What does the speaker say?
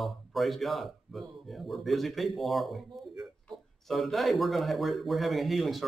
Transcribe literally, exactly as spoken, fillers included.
Praise God. But yeah, we're busy people, aren't we? Yeah. So today we're gonna have, we're, we're having a healing service.